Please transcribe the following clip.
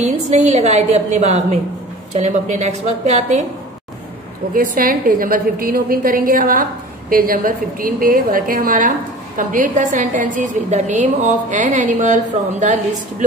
Beans नहीं लगाए थे अपने बाग में। चलें हम अपने नेक्स्ट वर्क पे आते हैं। Okay student, page number 15 open करेंगे अब आप। पेज नंबर 15 पे वर्क है हमारा। Complete the sentences with the name of an animal from the list below.